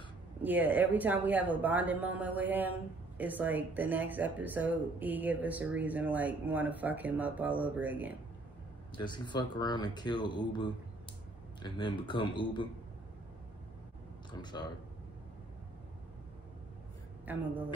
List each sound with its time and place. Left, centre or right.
0.4 s speech: centre
8.9 s speech: centre
14.4 s speech: centre
17.3 s speech: centre